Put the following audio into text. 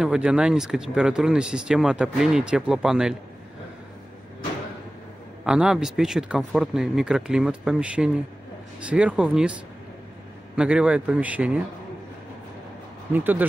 Водяная низкотемпературная система отопления теплопанель. Она обеспечивает комфортный микроклимат в помещении. Сверху вниз нагревает помещение. Никто даже